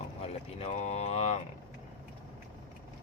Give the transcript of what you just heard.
ฮอดแล้วพี่น้อง